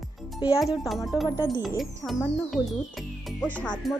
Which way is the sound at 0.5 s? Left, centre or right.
Centre.